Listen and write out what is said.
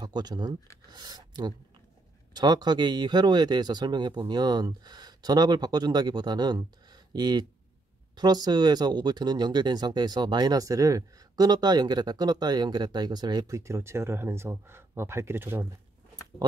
바꿔주는, 정확하게 이 회로에 대해서 설명해 보면 전압을 바꿔준다기보다는 이 플러스에서 5V는 연결된 상태에서 마이너스를 끊었다 연결했다 끊었다 연결했다 이것을 FET로 제어를 하면서 밝기를 조정합니다.